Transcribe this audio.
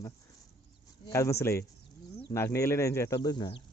కాదు ముసలి, నాకు నీళ్ళు నేను చేస్తద్దు ఇంకా.